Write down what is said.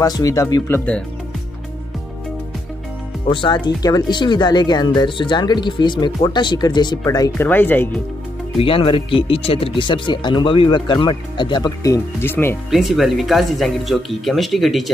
सुविधा भी उपलब्ध है। और साथ ही केवल इसी विद्यालय के अंदर सुजानगढ़ की फीस में कोटा शिखर जैसी पढ़ाई करवाई जाएगी। विज्ञान वर्ग की इस क्षेत्र की सबसे अनुभवी व कर्मठ अध्यापक टीम, जिसमें प्रिंसिपल विकास जी जांगिड़ जो कि केमिस्ट्री के टीचर।